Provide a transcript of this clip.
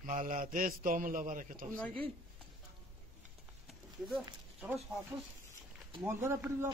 Молодец, domla, baraka topsin. Undan keyin dedi, Siroj hofiz mollar bir.